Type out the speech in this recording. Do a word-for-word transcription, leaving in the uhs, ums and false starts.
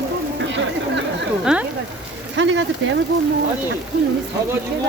어? 산에 가서 뱀을 보면 자꾸 눈이 가가지고.